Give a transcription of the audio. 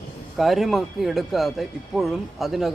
കാര്യമാക്കി എടുക്കാതെ ഇപ്പോഴും അതിനകത്ത്.